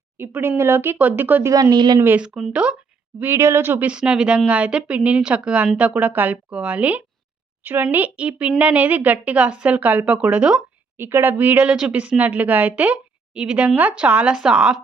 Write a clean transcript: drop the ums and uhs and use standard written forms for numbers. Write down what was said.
ఇప్పుడు ఇందులోకి కొద్ది కొద్దిగా నీళ్ళని వేసుకుంటూ వీడియోలో చూపిస్తున్న విధంగా అయితే పిండిని చక్కగా అంతా కూడా కలుపుకోవాలి. చూడండి, ఈ పిండి అనేది గట్టిగా అస్సలు కలపకూడదు. ఇక్కడ వీడియోలో చూపిస్తున్నట్లుగా అయితే ఈ విధంగా చాలా సాఫ్ట్.